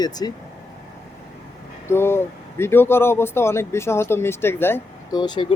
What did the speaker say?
দিয়েছি। তো ভিডিও করা অবস্থা অনেক বিষয় হয়তো মিস্টেক যায়, তো সেগুলো।